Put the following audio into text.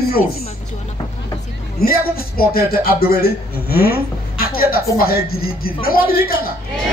Knows. Nĩ egũspotete andũ erĩ akĩenda kũmahe ngiri ngiri. Nĩ mwaririkana?